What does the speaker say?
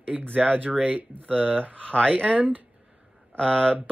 exaggerate the high end. But